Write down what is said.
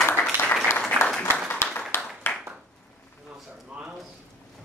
And I'm sorry, Miles.